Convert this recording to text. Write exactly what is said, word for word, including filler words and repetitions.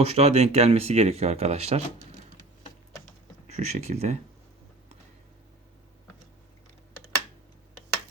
Boşluğa denk gelmesi gerekiyor arkadaşlar. Şu şekilde.